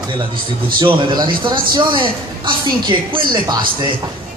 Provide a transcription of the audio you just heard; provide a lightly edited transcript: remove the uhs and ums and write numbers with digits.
Della distribuzione, della ristorazione, affinché quelle paste